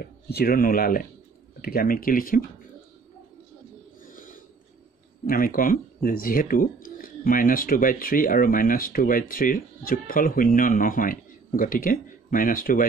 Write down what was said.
Zero' নোলালে। গতিকে আমি কি লিখিম? আমি ক'ম যে যিহেতু -2/3 আৰু -2/3ৰ যোগফল শূন্য নহয়, গতিকে -2 বাই।